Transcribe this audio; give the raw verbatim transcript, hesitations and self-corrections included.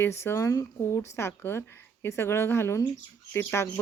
बेसन, कूट, साखर हे सगळं घालून ते ताक.